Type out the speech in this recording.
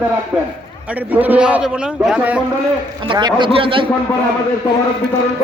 রাখবেন। এটার ভিতরে যাওয়া যাবো না? দর্শক মন্ডলী, আমার ব্যাগটা দিয়া যায়। কিছুক্ষণ পরে আমাদের তবারক বিতরণ।